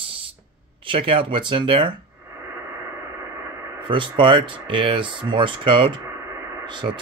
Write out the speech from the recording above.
Check out what's in there. First part is Morse code. So